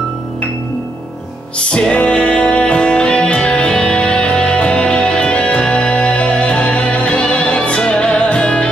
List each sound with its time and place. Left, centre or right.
1.6 s music: left